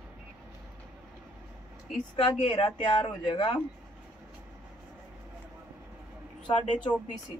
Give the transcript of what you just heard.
इसका घेरा तैयार हो जाएगा 24.5 इंच।